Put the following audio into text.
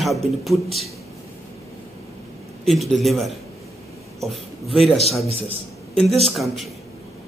Have been put into delivery of various services in this country.